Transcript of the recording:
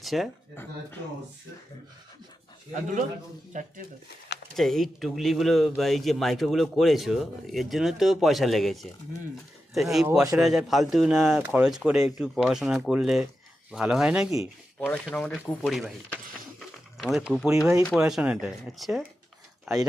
আচ্ছা। আর দুটো চারটে তো। আচ্ছা, এই টুকলিগুলো বা এই যে মাইক্রোগুলো করেছো, এর জন্য তো পয়সা লেগেছে। তো এই পয়সাটা যা ফালতু না খরচ করে একটু পড়াশোনা করলে ভালো হয় নাকি? পড়াশোনা আমাদের কুপরিবাহী। তোমাদের কুপরিবাহী পড়াশোনাটা। আচ্ছা, আর এটা।